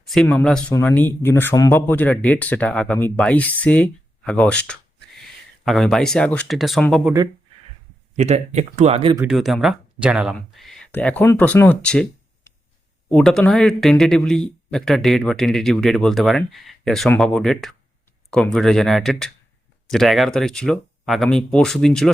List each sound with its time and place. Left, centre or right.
0.0 s speech: centre
8.1 s speech: right
9.1 s speech: centre
13.1 s speech: centre